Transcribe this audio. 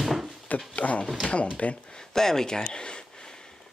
Oh, come on, bin. There we go.